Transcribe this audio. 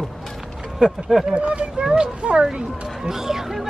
They're having their own party.